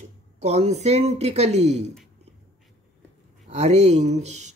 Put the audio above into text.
concentrically, arranged.